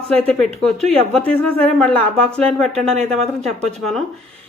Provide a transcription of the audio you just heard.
అయితే పెట్టుకోవచ్చు. ఎవరు తీసినా సరే మళ్ళీ ఆ బాక్స్లో పెట్టండి అని అయితే మాత్రం చెప్పొచ్చు మనం.